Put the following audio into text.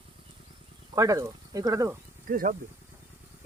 কয়টা দেবো? এই কটা দেবো? তুই সব দে।